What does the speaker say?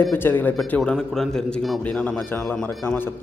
செய்திகளை பற்றி உடனுக்குடன் தெரிஞ்சுக்கணும் அப்படின்னா நம்ம சேனலை மறக்காமல்.